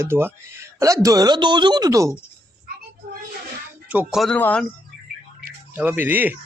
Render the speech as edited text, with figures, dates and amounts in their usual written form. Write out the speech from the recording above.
ધોવા. અરે ધોયેલો ધોઉં છું તું તો ચોખ્ખો જ વાહન. હવે પીધી.